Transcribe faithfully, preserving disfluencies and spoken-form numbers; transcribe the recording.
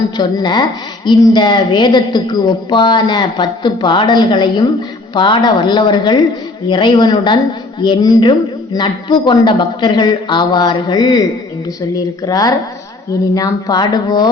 சொன்ன இந்த வேதத்துக்கு ஒப்பான பத்து பாடல்களையும் பாட வல்லவர்கள் இறைவனுடன் என்றும் நட்பு கொண்ட பக்தர்கள் ஆவார்கள் என்று சொல்லியிருக்கிறார். இனி நாம் பாடுவோம்.